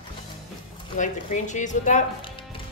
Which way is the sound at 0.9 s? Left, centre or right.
Centre.